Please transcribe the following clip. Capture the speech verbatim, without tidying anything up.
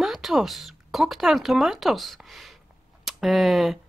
Tomatoes, cocktail tomatoes. Uh,